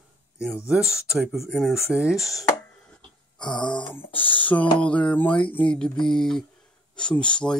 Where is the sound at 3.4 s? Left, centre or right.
Left.